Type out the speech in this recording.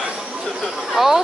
好。